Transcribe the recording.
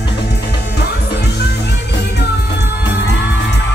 ขอเสียงบ้านเอบีหน่อย